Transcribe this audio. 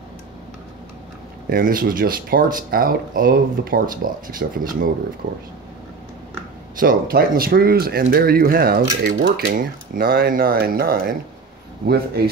And this was just parts out of the parts box, except for this motor, of course. So tighten the screws, and there you have a working 999 with a